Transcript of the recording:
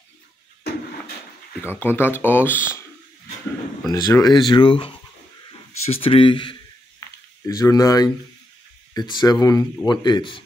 You can contact us on 080 63 09 8718.